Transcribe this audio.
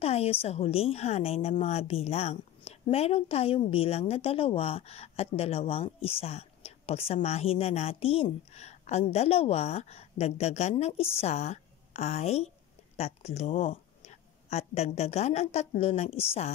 Tayo sa huling hanay ng mga bilang. Meron tayong bilang na dalawa at dalawang isa. Pagsamahin na natin. Ang dalawa, dagdagan ng isa ay tatlo. At dagdagan ang tatlo ng isa.